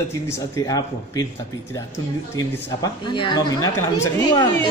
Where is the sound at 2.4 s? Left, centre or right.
Centre.